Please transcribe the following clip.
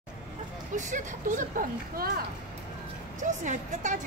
不是，他读的本科。就是呀，那大姐。